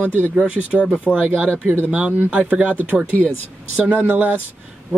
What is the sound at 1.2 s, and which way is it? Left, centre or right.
Speech, right.